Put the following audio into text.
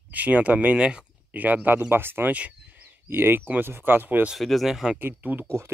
Tinha também, né? Já dado bastante. E aí começou a ficar as folhas frias, né? Arranquei tudo, cortei.